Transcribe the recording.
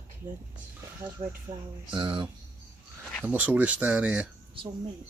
Succulent. It has red flowers. Oh. And what's all this down here? It's all mint.